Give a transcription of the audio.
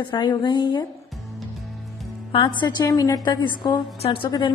Fry हो गए हैं ये। 5 से 6 मिनट तक इसको सरसों के तेल।